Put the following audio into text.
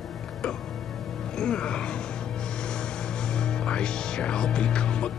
I shall become a